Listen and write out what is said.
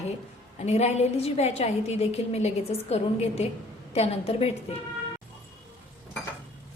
आणि राहिलेली जी बॅच आहे ती देखील मी लगेचच करून घेते, त्यानंतर भेटते.